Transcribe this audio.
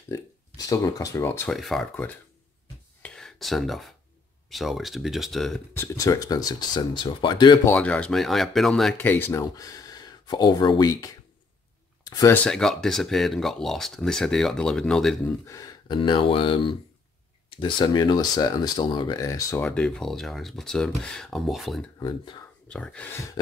It's still going to cost me about 25 quid to send off. So it's to be just too expensive to send to off. But I do apologise, mate. I have been on their case now for over a week. First set got disappeared and got lost, and they said they got delivered. No, they didn't. And now they send me another set, and they still not got here. So I do apologise, but I'm waffling. I'm sorry.